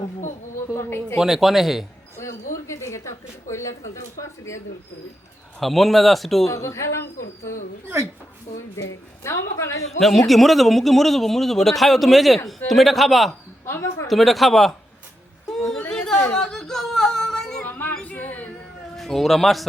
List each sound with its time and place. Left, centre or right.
0.7 s speech: left
1.2 s a man's voice: centre
2.1 s a sound: left
3.5 s a woman's voice: left
5.5 s a man's voice: centre
6.5 s a woman's voice: left
8.7 s a woman's voice: left
9.8 s a man's voice: centre
13.7 s speech: left
14.1 s a man's voice: centre
15.9 s chatter: centre
16.3 s a sound: centre
18.0 s a sound: left
18.9 s speech: centre